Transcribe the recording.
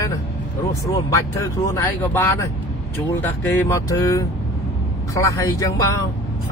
រស់ស្រួល មិនបាច់ធ្វើខ្លួនឯងក៏បានដែរ ជួលតែគេមកធ្វើខ្លះអីចឹងមក។